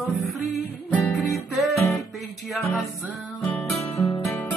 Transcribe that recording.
Sofri, gritei, perdi a razão.